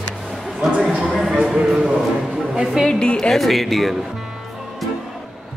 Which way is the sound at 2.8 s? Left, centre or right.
Centre.